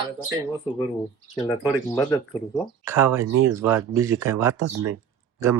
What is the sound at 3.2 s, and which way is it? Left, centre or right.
Speech, right.